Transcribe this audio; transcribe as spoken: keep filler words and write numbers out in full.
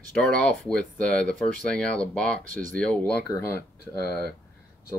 Start off with uh, the first thing out of the box is the old Lunkerhunt. Uh, it's a